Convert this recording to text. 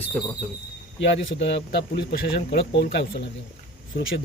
दिसते प्राथमिक. याआधी सुद्धा आता पोलीस प्रशासन कडक पाऊल काय उचलणार यावर? सुरक्षित.